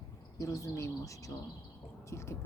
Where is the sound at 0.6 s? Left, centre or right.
Left.